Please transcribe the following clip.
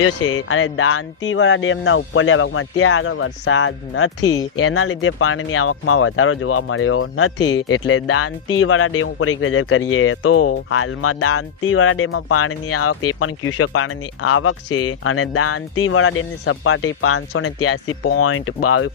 છે અને દાંતીવાડા ડેમના ઉપરલા ભાગમાં ત્યાં આગળ વરસાદ નથી, એના લીધે પાણીની આવકમાં વધારો જોવા મળ્યો નથી. એટલે દાંતીવાડા ડેમ ઉપર એક નજર કરીએ તો હાલમાં દાંતીવાડા ડેમમાં પાણીની આવક 53 ક્યુસેક પાણીની આવક છે અને દાંતીવાડા ડેમની સપાટી 583.22.